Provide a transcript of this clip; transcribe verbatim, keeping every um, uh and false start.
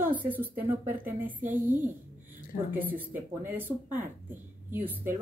Entonces usted no pertenece allí, porque si usted pone de su parte y usted lo